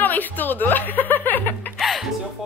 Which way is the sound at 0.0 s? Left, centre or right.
Left.